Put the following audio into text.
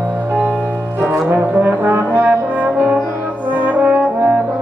(no speech)